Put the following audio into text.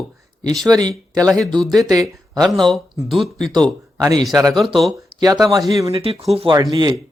ईश्वरी त्याला हे दूध देते. अर्णव दूध पितो आणि इशारा करतो की आता माझी इम्युनिटी खूप वाढली आहे.